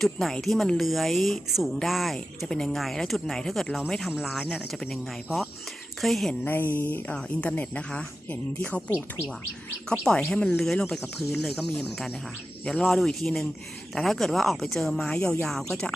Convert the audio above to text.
จุดไหนที่มันเลื้อยสูงได้จะเป็นยังไง และจุดไหนถ้าเกิดเราไม่ทำร้ายเนี่ยจะเป็นยังไง เพราะเคยเห็นใน อินเทอร์เน็ตนะคะ เห็นที่เขาปลูกถั่วเขาปล่อยให้มันเลื้อยลงไปกับพื้นเลยก็มีเหมือนกันนะคะ เดี๋ยวรอดูอีกทีนึง แต่ถ้าเกิดว่าออกไปเจอไม้ยาวๆ ก็จะ